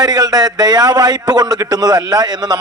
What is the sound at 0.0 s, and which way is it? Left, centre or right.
A man's voice, right.